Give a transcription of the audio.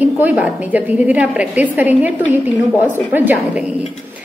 कोई बात नहीं, जब धीरे धीरे आप प्रैक्टिस करेंगे तो ये तीनों बॉल्स ऊपर जाने लगेंगी।